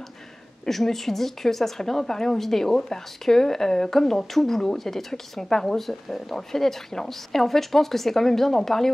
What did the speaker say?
Je me suis dit que ça serait bien d'en parler en vidéo parce que, comme dans tout boulot, il y a des trucs qui sont pas roses dans le fait d'être freelance. Et en fait, je pense que c'est quand même bien d'en parler.